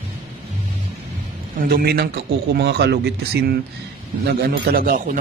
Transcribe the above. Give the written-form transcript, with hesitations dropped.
Ang dumi ng kuko mga kalugit kasi nag-ano talaga ako.